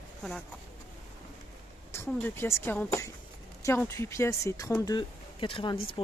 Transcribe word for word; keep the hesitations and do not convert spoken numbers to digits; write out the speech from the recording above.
Voilà. trente-deux pièces, quarante-huit, quarante-huit pièces et trente-deux quatre-vingt-dix pour.